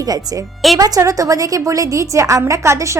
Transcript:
ঠিক আছে। এবার চলো তোমাদেরকে বলে দিই যে আমরা কাদের।